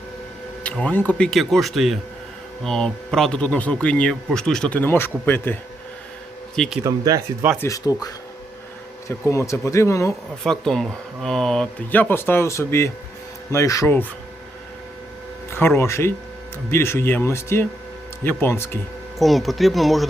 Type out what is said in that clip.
О, він копійки коштує. О, правда, тут у нас на Україні поштучно ти не можеш купити. Тільки там 10-20 штук. Кому це потрібно, ну, факт тому. От, я поставив собі, знайшов хороший, більшої ємності, японський. Кому потрібно, можу.